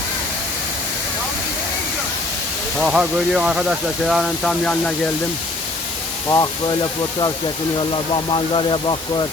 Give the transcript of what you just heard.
Aha görüyorsun arkadaşlar, şelalenin tam yanına geldim. Bak böyle fotoğraf çekiniyorlar. Bak manzaraya bak gör.